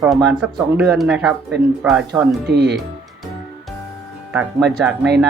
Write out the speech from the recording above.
ประมาณสัก2 เดือนนะครับ เป็นปลาช่อนที่ ตักมาจากใน